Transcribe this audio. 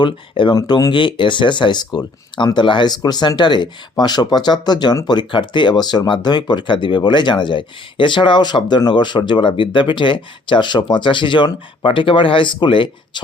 এবং Tongi SS high school. Amtala high school সেন্টারে 575 জন পরীক্ষার্থী এবছর মাধ্যমিক পরীক্ষা দিবে বলে জানা যায়। এছাড়াও শব্দনগর সূর্যবালা বিদ্যাপীঠে 485 জন, পাটিকাবাড়ি হাই স্কুলে